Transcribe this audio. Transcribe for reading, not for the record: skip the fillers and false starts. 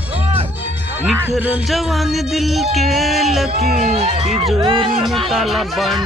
निखरल जवानी दिल के लकी तिजोरी में ताला बंद।